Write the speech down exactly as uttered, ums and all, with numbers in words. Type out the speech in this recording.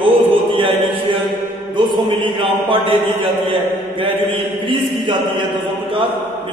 Dose होती है initial दो सौ milligram per day दी जाती है, ग्रेजुअली इंक्रीज की जाती है दो सौ पचास।